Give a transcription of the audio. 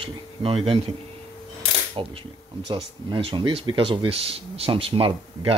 No need anything. Obviously, I'm just mentioning this because of this some smart guy.